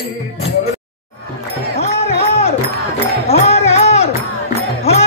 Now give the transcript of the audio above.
हर हर हर हर।